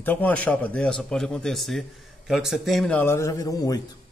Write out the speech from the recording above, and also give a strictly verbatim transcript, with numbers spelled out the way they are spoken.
Então com uma chapa dessa pode acontecer que a hora que você terminar lá ela já virou um oito.